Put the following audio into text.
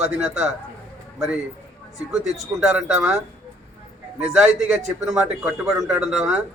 అధినేత మరి సిగ్గు తెచ్చుకుంటారంటామా? నిజాయితీగా చెప్పిన మాట కట్టుబడి ఉంటాడంటామా?